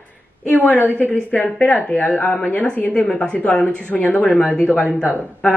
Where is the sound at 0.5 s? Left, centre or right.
Left.